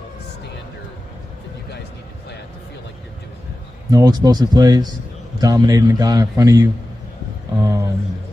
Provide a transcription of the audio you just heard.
Standard that you guys need to play at to feel like you're doing that? No explosive plays, dominating the guy in front of you.